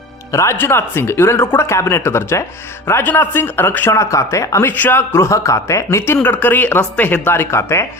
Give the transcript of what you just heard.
ರಾಜನಾಥ್ ಸಿಂಗ್ ಇವರೆಲ್ಲರೂ ಕೂಡ ಕ್ಯಾಬಿನೆಟ್ ದರ್ಜೆ. ರಾಜನಾಥ್ ಸಿಂಗ್ ರಕ್ಷಣಾ ಖಾತೆ, ಅಮಿತ್ ಶಾ ಗೃಹ ಖಾತೆ, ನಿತಿನ್ ಗಡ್ಕರಿ ರಸ್ತೆ ಹೆದ್ದಾರಿ ಖಾತೆ,